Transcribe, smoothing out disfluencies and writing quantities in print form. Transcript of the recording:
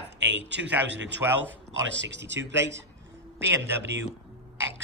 A 2012 on a 62 plate BMW.